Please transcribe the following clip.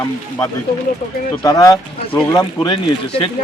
বাদ দিতে। তো তারা প্রোগ্রাম করে নিয়েছে, সেট।